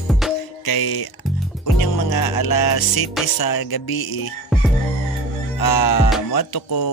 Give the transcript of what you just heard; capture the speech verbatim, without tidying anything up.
Kay unyang mga alas siyete sa gabi, ah uh, moadto ko.